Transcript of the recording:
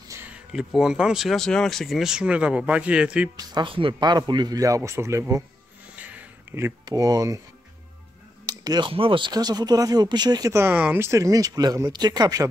Λοιπόν, πάμε σιγά σιγά να ξεκινήσουμε τα ποπάκια, γιατί θα έχουμε πάρα πολλή δουλειά όπως το βλέπω. Λοιπόν, τι έχουμε; Βασικά σε αυτό το ράφι από πίσω έχει και τα Mystery Minis που λέγαμε και κάποια.